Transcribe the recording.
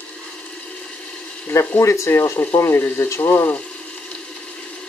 Для курицы, я уж не помню, или для чего оно.